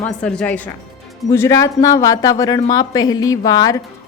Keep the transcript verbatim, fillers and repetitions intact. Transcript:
સર્જાઈ છે. ગુજરાતના વાતાવરણમાં પહેલીવાર.